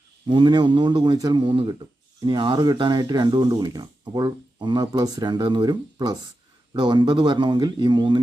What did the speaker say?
3നെ 1 കൊണ്ട് ഗുണിച്ചാൽ 3 കിട്ടും. ഇനി 6 കിട്ടാനായിട്ട് 2 കൊണ്ട് ഗുണിക്കണം. അപ്പോൾ 1 പ്ലസ് 2 എന്ന് വരും. പ്ലസ് ഇവിടെ 9 വരണമെങ്കിൽ ഈ 3നെ